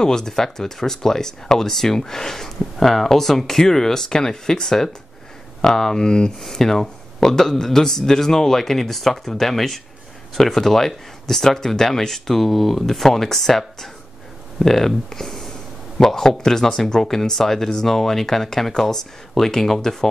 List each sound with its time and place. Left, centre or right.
0.0 s speech: centre
6.4 s speech: centre